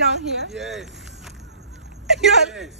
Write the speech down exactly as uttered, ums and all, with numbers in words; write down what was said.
Down here. Yes. You are Yes.